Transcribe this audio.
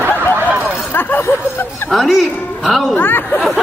Ani, tau.